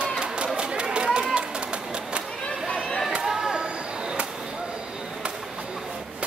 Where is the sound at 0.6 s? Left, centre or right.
Right.